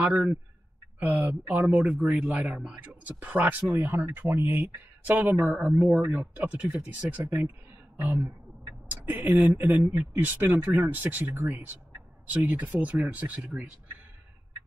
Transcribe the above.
Modern automotive grade LiDAR module. It's approximately 128. Some of them are more, you know, up to 256, I think. And then you spin them 360 degrees, so you get the full 360 degrees.